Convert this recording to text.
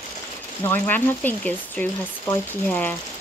Nine ran her fingers through her spiky hair.